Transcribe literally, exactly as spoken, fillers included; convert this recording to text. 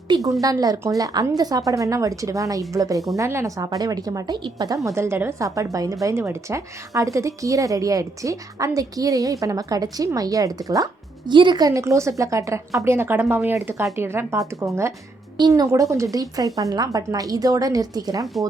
குண்டானில் இருக்கும்ல, அந்த சாப்பாடை வேணால் வடிச்சிடுவேன். ஆனால் இவ்வளோ பெரிய குண்டானில் நான் சாப்பாடே வடிக்க மாட்டேன். இப்போ தான் முதல் தடவை சாப்பாடு பயந்து பயந்து வடித்தேன். அடுத்தது கீரை ரெடி ஆகிடுச்சு. அந்த கீரையும் இப்போ நம்ம கடைச்சி மையாக எடுத்துக்கலாம். இரு கண்ணு க்ளோஸ்அப்பில் காட்டுறேன். அப்படியே அந்த கடம்பாவையும் எடுத்து காட்டிடுறேன், பார்த்துக்கோங்க. இன்னும் கூட கொஞ்சம் டீப் ஃப்ரை பண்ணலாம். பட் நான் இதோட நிறுத்திக்கிறேன், போதும்.